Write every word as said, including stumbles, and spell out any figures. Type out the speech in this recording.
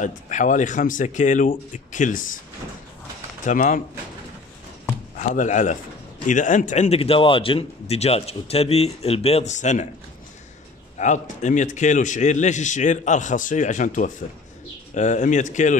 حوالي خمسة كيلو كلس، تمام. هذا العلف. إذا أنت عندك دواجن دجاج وتبي البيض سنع، عط مية كيلو شعير. ليش الشعير أرخص شيء؟ عشان توفر. مية كيلو.